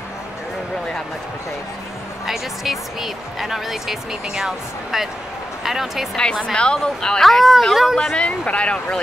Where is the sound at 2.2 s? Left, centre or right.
Centre.